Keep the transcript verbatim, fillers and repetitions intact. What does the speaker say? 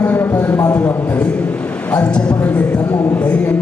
ప్రజల మాదిరిగా ఉంటుంది. అది చెప్పగలిగే దమ్ము, ధైర్యం.